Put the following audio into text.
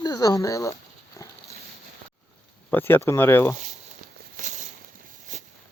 Не загнила. Пацієтку нарило.